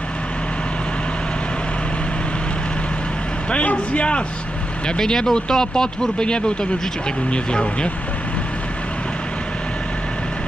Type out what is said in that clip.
Pęk zjazd! Jakby nie był to, potwór by nie był, to by w życiu tego nie zjechał, nie?